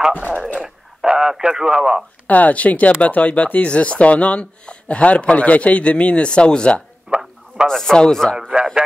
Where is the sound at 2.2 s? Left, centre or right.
Left.